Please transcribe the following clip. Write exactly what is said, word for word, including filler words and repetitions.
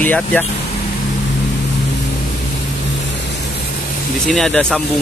Lihat ya. Di sini ada sambungan.